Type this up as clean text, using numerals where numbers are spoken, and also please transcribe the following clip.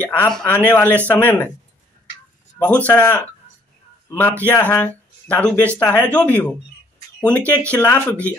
आप आने वाले समय में बहुत सारा माफिया है, दारू बेचता है, जो भी हो, उनके खिलाफ भी।